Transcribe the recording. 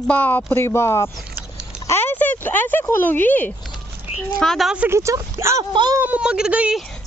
बाप रे बाप, ऐसे ऐसे खोलोगी? हाँ दांत से खींचो। ओ मम्मा गिर गई।